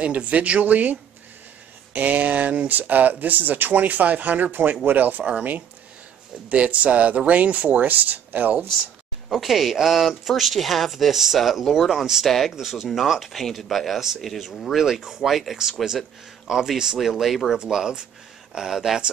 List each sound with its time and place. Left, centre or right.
0.0 s speech: right
2.0 s speech: right
6.5 s speech: right
9.3 s speech: centre
16.4 s speech: centre
17.5 s speech: centre